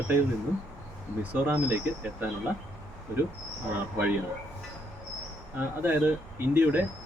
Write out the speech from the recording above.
കൊൽക്കത്തയിൽ നിന്നും മിസോറാമിലേക്ക് എത്താനുള്ള ഒരു വഴിയാണ്. അതായത് ഇന്ത്യയുടെ